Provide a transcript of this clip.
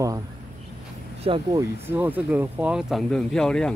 哇，下过雨之后，这个花长得很漂亮。